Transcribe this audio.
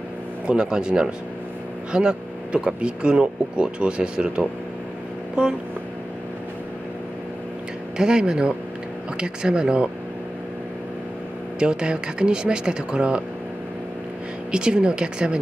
こんな感じになるんです。鼻とか鼻腔の奥を調整すると、ポン。ただいまのお客様の状態を確認しましたところ、一部のお客様。